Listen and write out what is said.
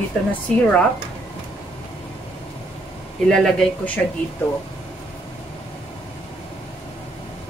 Dito na syrup. Ilalagay ko siya dito.